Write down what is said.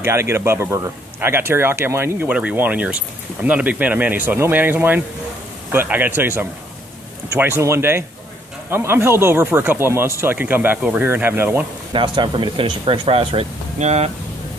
Got to get a Bubba Burger. I got teriyaki on mine. You can get whatever you want on yours. I'm not a big fan of mayonnaise, so no mayonnaise on mine. But I got to tell you something. Twice in one day, I'm held over for a couple of months till I can come back over here and have another one. Now it's time for me to finish the French fries, right? Nah.